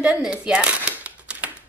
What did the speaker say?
Done this yet.